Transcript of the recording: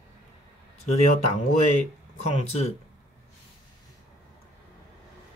直流档位控制。